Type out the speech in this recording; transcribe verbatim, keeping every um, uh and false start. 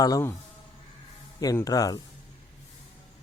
என்றால்.